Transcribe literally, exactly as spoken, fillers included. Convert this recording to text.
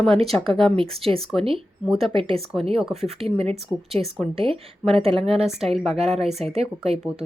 చక్కగా మిక్స్ చేసుకొని మూత పెట్టేసుకొని ఒక fifteen minutes cook చేసుకుంటే మన తెలంగాణ స్టైల్ బగారా రైస్ అయితే కుక్ అయిపోతుంది.